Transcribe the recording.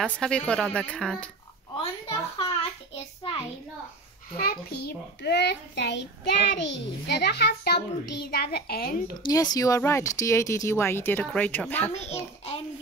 Else have you got on the card? On the heart is like, "Happy birthday, Daddy." Does it have double D's at the end? Yes, you are right. Daddy. You did a great job. Mommy is M.